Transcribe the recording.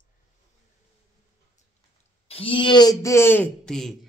Chiedete.